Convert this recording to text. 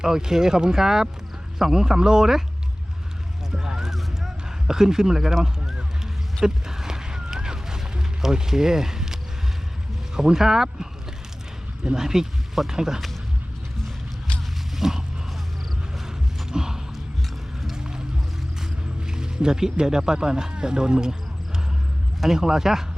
โอเค ขอบคุณครับ2-3 โลนะ เอาขึ้นมาเลยก็ได้มั้ง อึด โอเค ขอบคุณครับ เดี๋ยวนะให้พี่ปลดให้ก่อน เดี๋ยวพี่เดี๋ยวปล่อยนะเดี๋ยวโดนมือ อันนี้ของเราใช่ไหม?